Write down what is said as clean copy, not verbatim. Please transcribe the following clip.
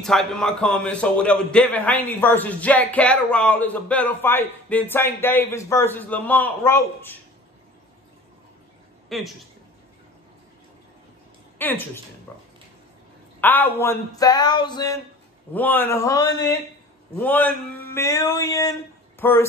Type in my comments or whatever. Devin Haney versus Jack Catterall is a better fight than Tank Davis versus Lamont Roach. Interesting. Interesting, bro. I 1,100, 1 million%